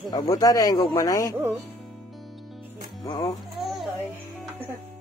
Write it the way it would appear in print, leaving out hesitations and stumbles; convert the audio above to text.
Abutan na yung gugma nay. Oo. Mao. Sorry.